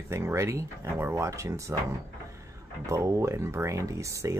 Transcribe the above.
Everything ready, and we're watching some Bo and Brandy sail.